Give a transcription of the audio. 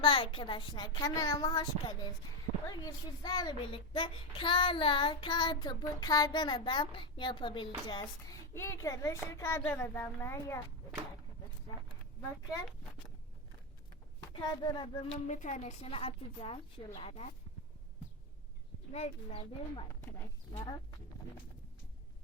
Arkadaşlar, kanalıma hoş geldiniz. Bugün sizlerle birlikte karla, kar topu, kardan adam yapabileceğiz. İlk önce şu kardan adamları yaptık arkadaşlar. Bakın, kardan adamın bir tanesini atacağım şuralara. Ne güzel değil mi arkadaşlar?